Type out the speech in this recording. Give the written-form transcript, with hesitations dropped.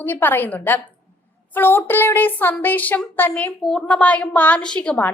പറയുന്നുണ്ട്. ഫ്ലോട്ടിലയുടെ സന്ദേശം തന്നെ പൂർണ്ണമായും മാനുഷികമാണ്.